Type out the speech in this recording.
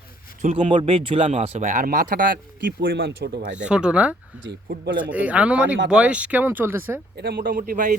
ঝুলকম্বল বেশ ঝুলানো আছে ভাই। আর মাথাটা কি পরিমাণ ছোট ভাই দেখেন। ছোট না? জি, ফুটবলের মতো। এই আনুমানিক বয়স কেমন চলতেছে? এটা মোটামুটি ভাই।